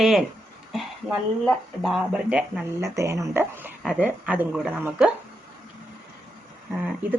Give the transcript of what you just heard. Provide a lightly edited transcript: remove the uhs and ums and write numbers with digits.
തേൻ, നല്ല ഡാബറിന്റെ നല്ല തേനുണ്ട്. അതും കൂടെ നമുക്ക് ഇത്.